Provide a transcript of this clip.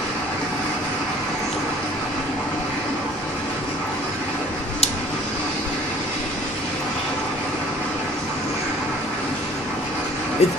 It's